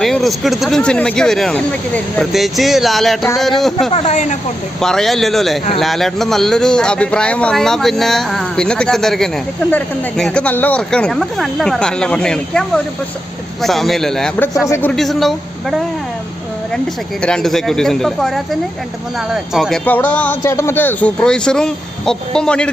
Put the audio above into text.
ഇത്രയും റിസ്ക് എടുത്തിട്ടും സിനിമയ്ക്ക് വരികയാണ്. സിനിമയ്ക്ക് വരുന്നത്. പ്രത്യേകിച്ച് ലാലേട്ടന്റെ ഒരു പടായനെ കൊണ്ട് പറയാനില്ലല്ലോ അല്ലേ? ലാലേട്ടന്റെ നല്ലൊരു അഭിപ്രായം വന്നാ പിന്നെ പിന്നെ തിക്കും തിരക്കന്നെ. തിക്കും തിരക്കും തന്നെ. നിങ്ങക്ക് നല്ല വർക്കാണ്. നമുക്ക് നല്ല work. നല്ല പണിയാണ്. ഇരിക്കാൻ പോലും ഇപ്പൊ സമയമില്ലല്ലേ? ഇവിടെ എത്ര സെക്യൂരിറ്റീസ് ഉണ്ടാവും? ഇവിടെ രണ്ട് സെക്യൂരിറ്റി. രണ്ട് securities ഉണ്ടല്ലേ? പോരാത്തതിന് രണ്ട് മൂന്നാളെ വെച്ചു. ഓക്കെ, അപ്പൊ അവിടെ ആ ചേട്ടൻ മറ്റേ സൂപ്പർവൈസറും ഒപ്പം പണിയെടുക്കുന്ന.